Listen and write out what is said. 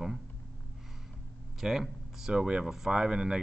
them. Okay, so we have a 5 and a negative.